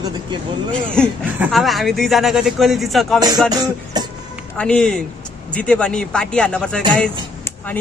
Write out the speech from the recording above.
के बोल्नु? अब हामी दुईजनाको चाहिँ कसले जित्छ कमेन्ट गर्नु, अनि जित्यो भने पार्टी हान्नुपर्छ गाइज। अनि।